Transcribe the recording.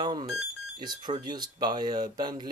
Is produced by a band.